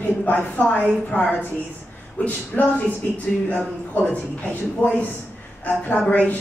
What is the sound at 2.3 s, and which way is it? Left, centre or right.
A woman's voice, left.